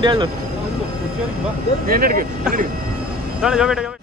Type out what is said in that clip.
എന്നെ എടുക്ക്.